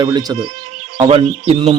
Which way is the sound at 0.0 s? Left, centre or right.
Centre.